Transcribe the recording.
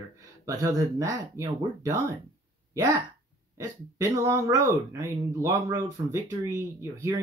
But other than that, you know, we're done. Yeah, it's been a long road. I mean, long road from victory, you know, hearing.